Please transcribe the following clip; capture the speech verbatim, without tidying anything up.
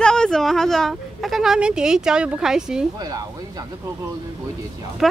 知道为什么？他说他刚刚那边跌一跤又不开心。不会啦，我跟你讲，这 Clo Clo 这边不会跌跤。不。